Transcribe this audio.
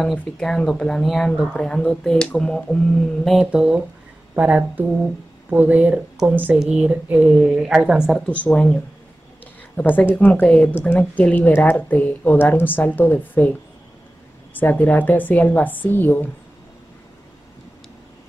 Planificando, planeando, creándote como un método para tú poder conseguir alcanzar tu sueño. Lo que pasa es que como que tú tienes que liberarte o dar un salto de fe. O sea, tirarte hacia el vacío.